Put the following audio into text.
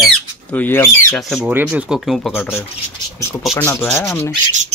तो ये अब कैसे बोल रही है, अभी उसको क्यों पकड़ रहे हो, इसको पकड़ना तो है हमने।